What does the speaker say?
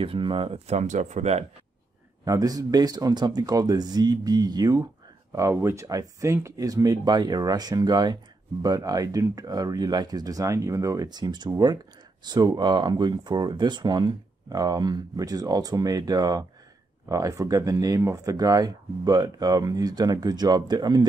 Give him a thumbs up for that. Now this is based on something called the ZBU, which I think is made by a Russian guy, but I didn't really like his design, even though it seems to work. So I'm going for this one, which is also made, I forgot the name of the guy, but he's done a good job.